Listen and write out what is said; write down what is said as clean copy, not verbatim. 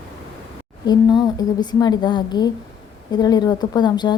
ಇನ್ನು ಇದು ಬಿಸಿ ಮಾಡಿದ ಹಾಗೆ ಇದರಲ್ಲಿರುವ ತುಪ್ಪದ ಅಂಶ.